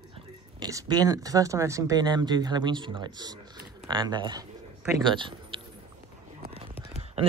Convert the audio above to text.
It's been the first time I've seen B&M do Halloween string lights, and pretty good. And